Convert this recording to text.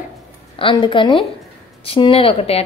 అందుకని చిన్నది ఒకటి.